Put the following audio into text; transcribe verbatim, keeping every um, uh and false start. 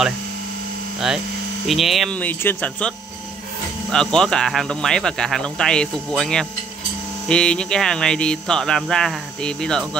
Này. Đấy, thì nhà em thì chuyên sản xuất, à, có cả hàng đóng máy và cả hàng đóng tay phục vụ anh em. Thì những cái hàng này thì thợ làm ra thì bây giờ cũng.